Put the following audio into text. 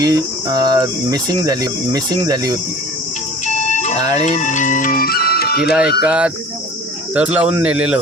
Missing झाली होती आणि तिला एका तर लावून नेलेलं.